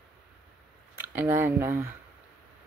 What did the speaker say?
And then